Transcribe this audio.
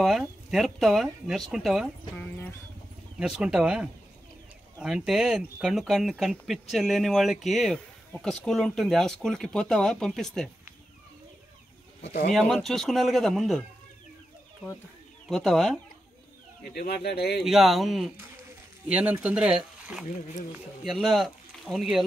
నేర్పుతావా? నేర్చుకుంటావా? నేర్చుకుంటావా? అంటే కన్ను కనిపించలేని వాళ్ళకి ఒక స్కూల్ ఉంటుంది, ఆ స్కూల్కి పోతావా పంపిస్తే? మీ అమ్మని చూసుకున్నారు కదా ముందు, పోతావా? ఇక అవును, ಏನಂತಂದ್ರೆ ಎಲ್ಲ ಅವನಿಗೆ.